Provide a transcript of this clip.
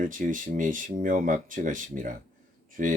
지으심이 신묘막측하심이라. 주의.